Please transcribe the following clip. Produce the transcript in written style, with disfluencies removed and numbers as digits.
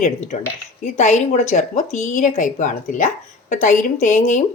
എടുത്തിട്ടുണ്ട്. ഈ തൈരും കൂടെ ചേർക്കുമ്പോൾ തീരെ കയ്പ്പ് കാണത്തില്ല. അപ്പോൾ തൈരും തേങ്ങയും